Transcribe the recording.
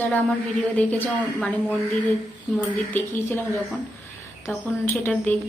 যারা আমার ভিডিও দেখেছে, মানে মন্দির দেখিয়েছিলাম যখন, তখন সেটা।